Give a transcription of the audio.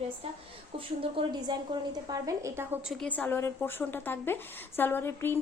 ড্রেসটা খুব সুন্দর করে ডিজাইন করে নিতে পারবেন। এটা হচ্ছে গিয়ে সালোয়ারের পোর্শনটা থাকবে, সালোয়ারের প্রিন্ট।